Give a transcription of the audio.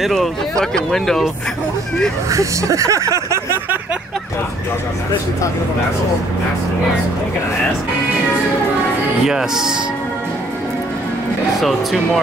Middle of the fucking window. Especially talking about Yes. So two more.